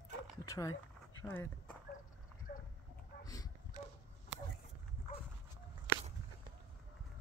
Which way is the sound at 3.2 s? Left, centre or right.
Centre.